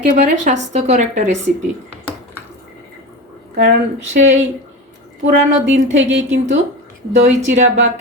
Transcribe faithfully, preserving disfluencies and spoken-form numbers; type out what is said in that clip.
একেবারে স্বাস্থ্যকর একটা রেসিপি, কারণ সেই পুরানো দিন থেকেই কিন্তু দই চিরা বা।